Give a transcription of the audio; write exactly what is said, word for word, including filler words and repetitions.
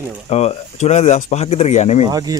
ඔව්, චුනග දවස් පහක් විතර ගියා නෙමෙයි.